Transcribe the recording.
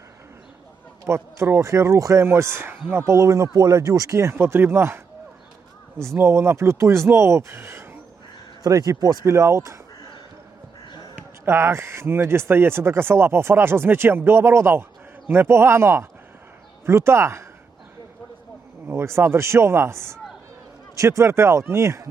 Потрохи рухаємось на половину поля дюшки. Потрібно знову на Плюту і знову третій поспіль аут. Ах, не дістається до Косолапова. Фаражов з м'ячем. Білобородов. Непогано. Плюта. Олександр, що в нас? Четвертий аут. Ні.